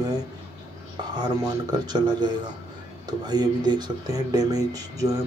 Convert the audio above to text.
है हार मानकर चला जाएगा। तो भाई अभी देख सकते हैं डैमेज जो है।